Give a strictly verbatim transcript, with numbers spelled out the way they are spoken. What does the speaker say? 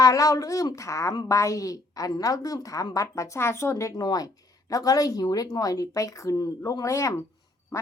เราลืมถามใบ อันเราลืมถามบัตรประชาชนเด็กน้อย แล้วก็เลยหิ้วเด็กน้อยนี่ไปขึ้นโรงแรม